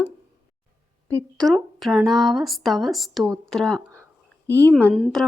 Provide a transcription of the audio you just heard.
ಪಿತೃ ಪ್ರಣಾವ ಸ್ತವ ಸ್ತೋತ್ರ. ಈ ಮಂತ್ರ.